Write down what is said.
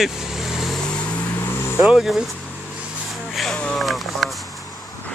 Don't look at me. Oh, fuck.